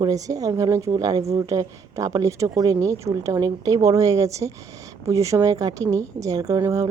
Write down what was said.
করেছে। আমি ভাবলাম চুল আর ভুরুটা একটু আপার লিপসটা করে নিই, চুলটা অনেকটাই বড় হয়ে গেছে, পুজোর সময় কাটিনি, যার কারণে ভাবলাম।